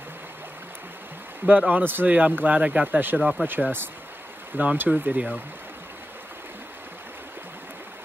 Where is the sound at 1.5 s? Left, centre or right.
Right.